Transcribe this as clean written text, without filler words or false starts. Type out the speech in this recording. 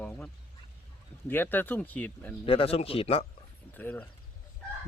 ออกมา เหลือแต่ซุ่มขีดอัน เหลือแต่ซุ่มขีดเนาะ เดี๋ยว